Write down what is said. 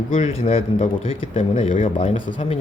6을 지나야 된다고도 했기 때문에 여기가 마이너스 3이니까.